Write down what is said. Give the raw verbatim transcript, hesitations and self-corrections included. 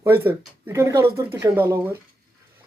होय साहेब, इकडे काढू तर तिकडं आला वर.